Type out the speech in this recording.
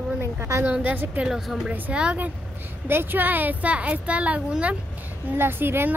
A donde hace que los hombres se ahoguen. De hecho, a esta laguna, la sirena.